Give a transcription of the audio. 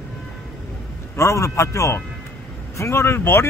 여러분들 봤죠? 붕어를 머리.